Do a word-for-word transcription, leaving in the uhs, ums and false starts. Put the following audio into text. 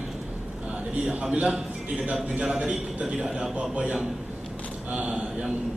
Uh, jadi alhamdulillah, seperti kata pengacara tadi, kita tidak ada apa-apa yang uh, yang.